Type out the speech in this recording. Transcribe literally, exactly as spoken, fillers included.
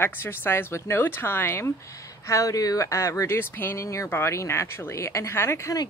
Exercise with no time, how to uh, reduce pain in your body naturally, and how to kind of